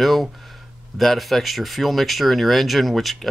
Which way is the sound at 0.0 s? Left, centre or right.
Centre.